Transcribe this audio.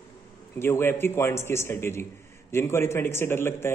ये हो गई आपकी क्वांट्स की स्ट्रेटेजी। जिनको अरिथमेटिक से डर लगता है।